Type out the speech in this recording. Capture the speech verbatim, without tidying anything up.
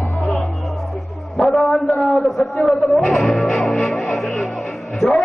ಮದಾಂಧನಾದ ಸತ್ಯವ್ರತನು.